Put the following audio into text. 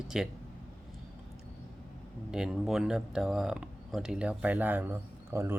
7 เด่นบนนะครับ แต่ว่าวันที่แล้วไปล่างเนาะก็หลุด